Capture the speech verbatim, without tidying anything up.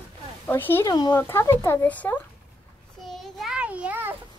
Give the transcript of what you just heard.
お昼もう食べたでしょ？違うよ。